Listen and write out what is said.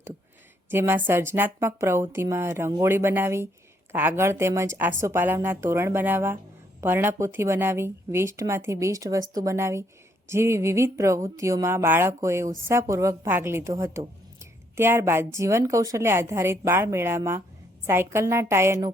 જેમાં સર્જનાત્મક પ્રવૃત્તિમાં રંગોળી બનાવી, કાગળ તેમજ આસોપાલવના તોરણ બનાવવા, પર્ણપોથી બનાવી, વેસ્ટમાંથી બેસ્ટ વસ્તુ બનાવી જેવી વિવિધ પ્રવૃત્તિઓમાં બાળકોએ ઉત્સાહપૂર્વક ભાગ લીધો હતો. ત્યારબાદ જીવન કૌશલ્ય આધારિત બાળમેળામાં સાયકલના ટાયરનું.